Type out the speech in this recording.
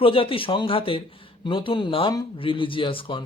প্রজাতি সংঘাতের নতুন নাম রিলিজিয়াস।